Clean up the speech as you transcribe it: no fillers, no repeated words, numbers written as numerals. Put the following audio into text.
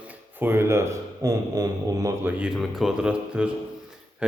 Foyelər 10-10 olmaqla 20 kvadratdır.